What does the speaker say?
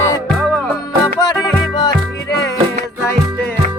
না পারি বাহিরে যাইতে।